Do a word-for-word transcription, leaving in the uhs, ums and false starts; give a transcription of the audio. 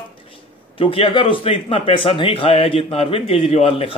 क्योंकि अगर उसने इतना पैसा नहीं खाया है जितना अरविंद केजरीवाल ने खाया।